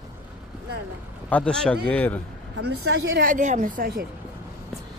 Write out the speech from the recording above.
لا لا. هذا الشجير. 15، هذه 15.